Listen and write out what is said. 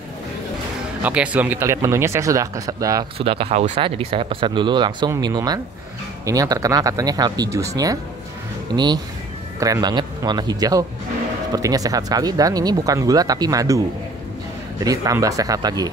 Oke, sebelum kita lihat menunya, saya sudah kehausan, jadi saya pesan dulu langsung minuman. Ini yang terkenal katanya healthy juice-nya. Ini keren banget, warna hijau. Sepertinya sehat sekali, dan ini bukan gula tapi madu. Jadi tambah sehat lagi.